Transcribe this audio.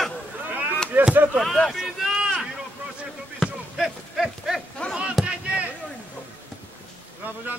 Πιέσέ τον.